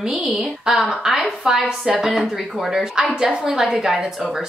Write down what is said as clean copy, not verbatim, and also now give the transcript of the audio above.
Me, I'm 5'7 3/4. I definitely like a guy that's over